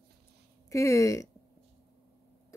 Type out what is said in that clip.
그.